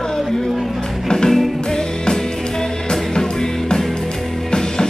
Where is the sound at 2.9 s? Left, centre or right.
Centre.